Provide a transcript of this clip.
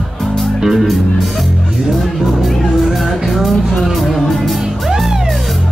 You don't know where I come from.